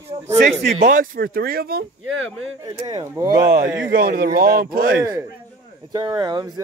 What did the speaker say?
60 bucks for three of them? Yeah, man. Hey, damn, boy. Bro, you going to the wrong place. Hey, turn around. Let me see.